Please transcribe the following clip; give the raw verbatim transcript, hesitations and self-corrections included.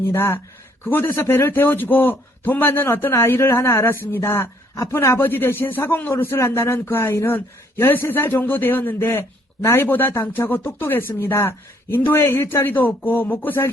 그곳에서 배를 태워주고 돈 받는 어떤 아이를 하나 알았습니다. 아픈 아버지 대신 사공 노릇을 한다는 그 아이는 열세 살 정도 되었는데 나이보다 당차고 똑똑했습니다. 인도에 일자리도 없고 먹고 살기